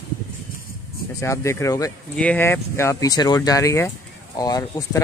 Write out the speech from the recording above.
जैसे आप देख रहे होगे ये है पीछे रोड जा रही है और उस तरफ।